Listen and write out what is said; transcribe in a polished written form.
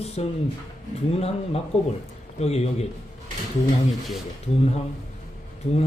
둔항 막고불, 여기 둔항 있지, 여기 둔항.